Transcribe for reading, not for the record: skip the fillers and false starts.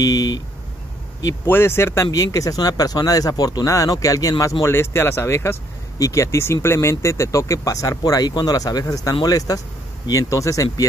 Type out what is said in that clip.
Y puede ser también que seas una persona desafortunada, ¿no? Que alguien más moleste a las abejas y que a ti simplemente te toque pasar por ahí cuando las abejas están molestas y entonces